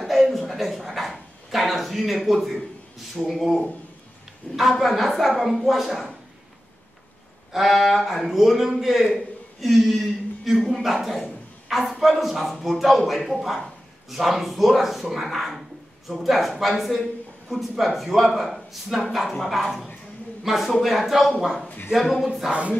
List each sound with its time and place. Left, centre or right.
0.0 s a sound: centre
3.3 s speech: centre
7.5 s a man's voice: centre
22.5 s music: right